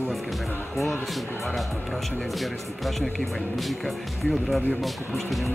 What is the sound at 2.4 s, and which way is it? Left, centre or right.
Speech, centre.